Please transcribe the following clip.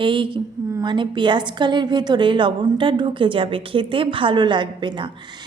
এই মানে পেঁয়াজকালির ভেতরে লবণটা ঢুকে যাবে, খেতে ভালো লাগবে না।